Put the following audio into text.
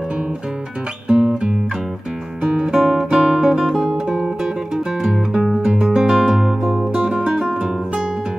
(no speech)